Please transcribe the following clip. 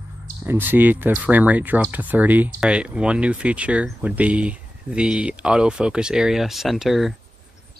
And see the frame rate drop to 30. All right, one new feature would be the autofocus area center.